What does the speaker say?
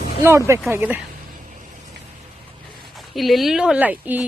ನೋಡಬೇಕಾಗಿದೆ. ಇಲ್ಲೆಲ್ಲೂ ಅಲ್ಲ, ಈ.